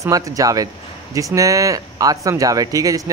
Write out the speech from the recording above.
असमत जावेद, जिसने आसम जावेद, ठीक है, जिसने।